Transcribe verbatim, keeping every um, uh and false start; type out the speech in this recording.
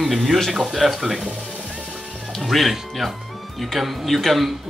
The music of the Efteling. Really, yeah. You can you can.